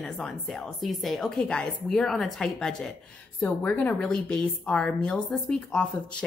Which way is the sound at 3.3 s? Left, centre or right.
Left.